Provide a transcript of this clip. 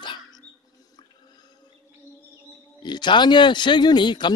이 장에 세균이